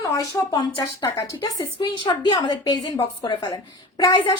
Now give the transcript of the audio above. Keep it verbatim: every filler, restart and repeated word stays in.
নয়শো পঞ্চাশ টাকা, ঠিক আছে? স্ক্রিনশট দিয়ে আমাদের পেজ ইনবক্স করে ফেলেন। প্রাইস।